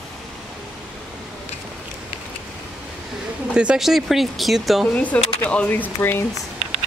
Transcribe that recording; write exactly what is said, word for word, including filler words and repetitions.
This is actually pretty cute though. Look at all these brains.